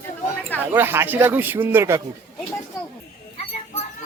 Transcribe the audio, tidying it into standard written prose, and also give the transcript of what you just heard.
কাকুর হাসিটা খুব সুন্দর কাকু।